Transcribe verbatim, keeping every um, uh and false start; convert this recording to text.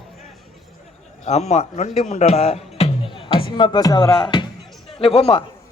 ஆமா, நொண்டி முண்டடா, அசிங்கமா பேசாதடா. இல்லை போம்மா.